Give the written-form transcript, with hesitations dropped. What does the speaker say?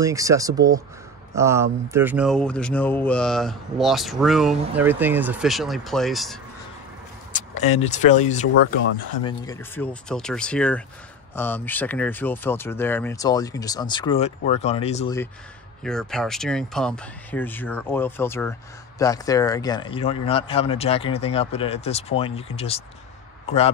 Accessible. There's no lost room. Everything is efficiently placed, and it's fairly easy to work on. I mean, you got your fuel filters here, your secondary fuel filter there. I mean, it's all, you can just unscrew it, work on it easily. Your power steering pump, here's your oil filter back there. Again, you're not having to jack anything up at this point. You can just grab